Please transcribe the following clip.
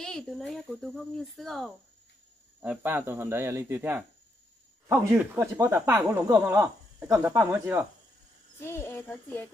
Tụi nó của tụi phong như xưa. Ba tụi hòn đấy là linh từ thế. Phong như có chỉ bảo ta ba của lồng cơm mà lo, còn ta ba muốn gì rồi? Chị, thọ chị.